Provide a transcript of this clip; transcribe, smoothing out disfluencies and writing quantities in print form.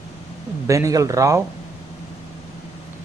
Benegal Rao.